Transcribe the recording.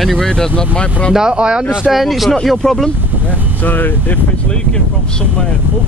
Anyway, that's not my problem. No, I understand it's not your problem. Yeah. So if it's leaking from somewhere up